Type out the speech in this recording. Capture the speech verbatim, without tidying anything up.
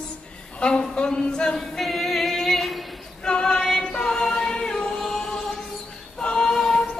Auf unserem Weg, bleib bei uns. Auf